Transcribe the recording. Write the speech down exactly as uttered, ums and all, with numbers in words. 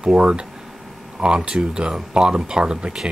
Board onto the bottom part of the case.